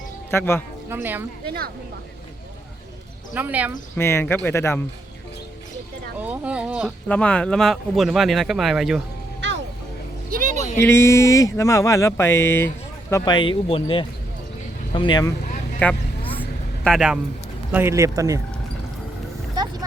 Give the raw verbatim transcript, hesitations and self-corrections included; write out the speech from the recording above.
จักบ่ น้ำแหนม ด้วยน้องคุณบอก น้ำแหนม แมนครับเอยตาด เด็กจะดำ โอ้โหโห เรามาเรามาอุบลว่านนี้นะก็มาไปอยู่ เอ้ายี่นี่นี่ อีหลีเรามาว่านแล้วไปเราไปอุบลเด้น้ำเนียมกับตาดำเราเห็นเล็บตอนนี้ เจ้าสิมา